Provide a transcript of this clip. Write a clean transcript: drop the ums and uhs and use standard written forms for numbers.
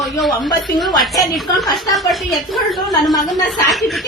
ಅಯ್ಯೋ, 9 ತಿಂಗಳು ಹೊಟ್ಟೆಲಿ ಇಟ್ಕೊಂಡು ಕಷ್ಟಪಟ್ಟು ಎತ್ಕೊಂಡು ನನ್ನ ಮಗನ್ನ ಸಾಕಿದ್ದಕ್ಕೆ.